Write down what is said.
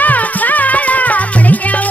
काला पड़ गया।